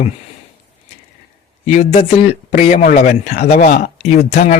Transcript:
യുദ്ധത്തിൽ പ്രിയമുള്ളവൻ അഥവാ യുദ്ധങ്ങൾ.